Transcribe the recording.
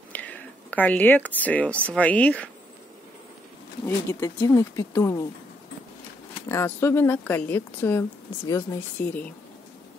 Коллекцию своих вегетативных петуний, а особенно коллекцию звездной серии.